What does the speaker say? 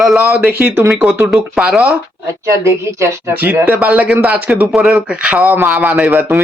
লও দেখি তুমি কতটুক পারো। আচ্ছা দেখি চেষ্টা করে। জিততে পারলে কিন্তু আজকে দুপুরের খাওয়া মা বানাইবা, তুমি।